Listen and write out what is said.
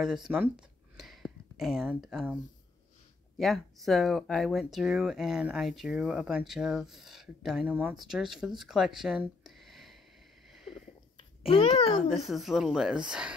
This month. And yeah, so I went through and I drew a bunch of Dinomonsters for this collection. And this is little Liz.